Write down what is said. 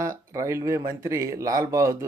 Railway Mantri Lal Bahadur.